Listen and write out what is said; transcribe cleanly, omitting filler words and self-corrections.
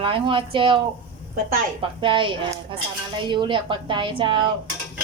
ลายหัวเจียว ปะไต้ ปักไต้ ภาษามาลายูเรียกปักไต้เจ้า